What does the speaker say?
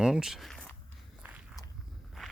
Zewnątrz.